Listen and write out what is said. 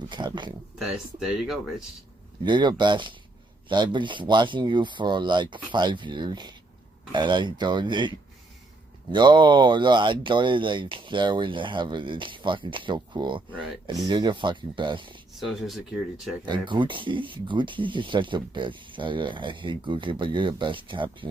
Captain. There you go, bitch. You're the best. I've been watching you for like 5 years, and I donate. No, I donate like Stairway to Heaven. It's fucking so cool. Right. And you're the fucking best. Social Security check. And Gucci is such a bitch. I hate Gucci, but you're the best captain.